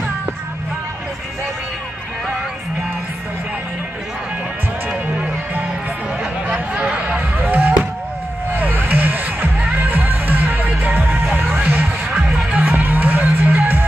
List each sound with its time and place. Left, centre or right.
6.4 s music: centre
11.8 s music: centre
12.5 s music: right